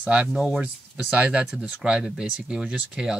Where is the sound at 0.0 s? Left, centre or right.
Right.